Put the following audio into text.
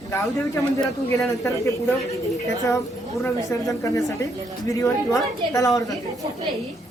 गावदेवीच्या मंदिरातून गेल्यानंतर ते पुढं त्याचं पूर्ण विसर्जन करण्यासाठी विहिरीवर किंवा तलावावर जाते.